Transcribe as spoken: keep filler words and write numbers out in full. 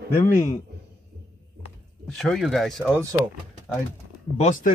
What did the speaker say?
Let me show you guys also. I busted.